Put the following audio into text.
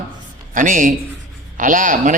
అని అలా మన.